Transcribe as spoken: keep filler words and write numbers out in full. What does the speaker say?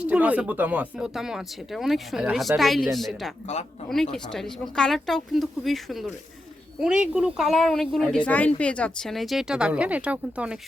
আছে, বোতামও আছে। বোতামও আছে। এটা অনেক সুন্দর, হাতার ডিজাইন। স্টাইলিশ, এটা অনেক স্টাইলিশ এবং কালারটাও কিন্তু খুবই সুন্দর। অনেকগুলো কালার, অনেকগুলো ডিজাইন পেয়ে যাচ্ছেন। এই যে এটা দেখেন, এটাও কিন্তু অনেক।